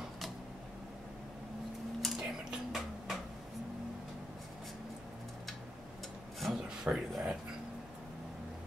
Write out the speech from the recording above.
Damn it. I was afraid of that.